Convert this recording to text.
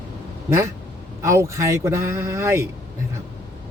นะ เอาใครก็ได้นะครับ